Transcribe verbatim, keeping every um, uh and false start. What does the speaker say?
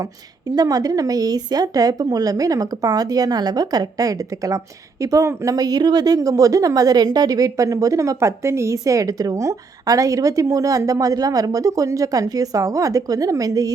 இந்த மாதிரி நம்ம ஈஸியாக டேப்பு மூலமே நமக்கு பாதியான அளவை கரெக்டாக எடுத்துக்கலாம். இப்போ நம்ம இருபதுங்கும்போது நம்ம அதை ரெண்டாக டிவைட் பண்ணும்போது நம்ம பத்துன்னு ஈஸியாக எடுத்துருவோம். ஆனால் இருபத்தி மூணு அந்த மாதிரிலாம் வரும்போது கொஞ்சம் கன்ஃபியூஸ் ஆகும். அதுக்கு வந்து நம்ம இந்த